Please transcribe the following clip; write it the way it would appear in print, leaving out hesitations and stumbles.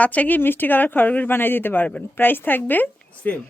বাচ্চাকে মিষ্টি কালার খরগোশ বানিয়ে দিতে পারবেন। প্রাইস থাকবে সেম।